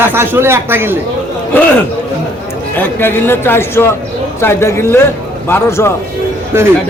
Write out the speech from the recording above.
400 হলে একটা কিনলে, একটা কিনলে 400, চারটা কিনলে 1200।